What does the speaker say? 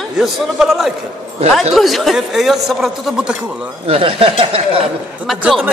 Io sono balalaika. Ah, tu E io soprattutto buttaculo. Ma come?